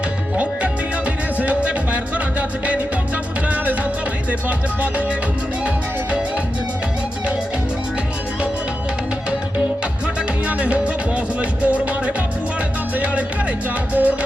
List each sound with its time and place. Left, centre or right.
0.3 s music: right
4.3 s music: right
10.4 s music: right
13.9 s music: right